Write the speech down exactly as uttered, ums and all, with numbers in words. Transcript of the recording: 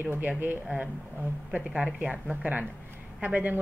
රෝගියාගේ ප්‍රතිකාර ක්‍රියාත්මක කරන්න. හැබැයි දැන්.